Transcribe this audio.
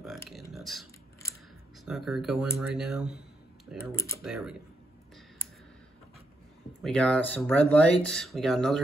Back in. It's not gonna go in right now. There we go. We got some red lights. We got another